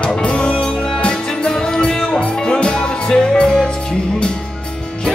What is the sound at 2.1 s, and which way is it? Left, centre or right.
Music, left.